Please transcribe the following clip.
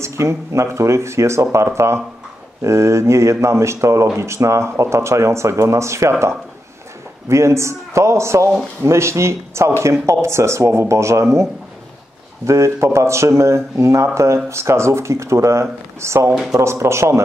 Na których jest oparta niejedna myśl teologiczna otaczającego nas świata. Więc to są myśli całkiem obce Słowu Bożemu, gdy popatrzymy na te wskazówki, które są rozproszone.